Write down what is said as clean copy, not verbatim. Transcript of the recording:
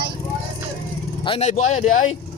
Ay, naibuaya di ay.